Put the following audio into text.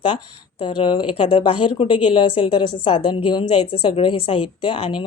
तर एखादं बाहेर कुठे गेलं असेल तर असं साधन घेऊन जायचं सगळं हे साहित्य आणि.